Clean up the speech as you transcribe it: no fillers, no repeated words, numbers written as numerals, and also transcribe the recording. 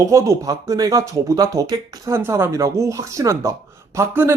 적어도 박근혜가 저보다 더 깨끗한 사람이라고 확신한다. 박근혜.